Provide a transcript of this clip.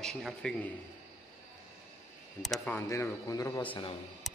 20,000 جنيه. الدفع عندنا بيكون ربع سنوي.